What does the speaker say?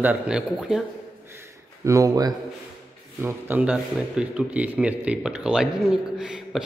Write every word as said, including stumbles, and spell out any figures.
Стандартная кухня, новая, но стандартная. То есть тут есть место и под холодильник, под